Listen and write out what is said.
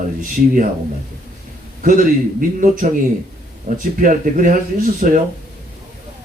말이지, 시위하고 말이죠. 그들이 민노총이 집회할 때 그래 할 수 있었어요?